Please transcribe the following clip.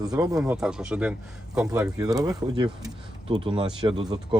Зроблено також один комплект гідровиходів. Тут у нас ще додатково.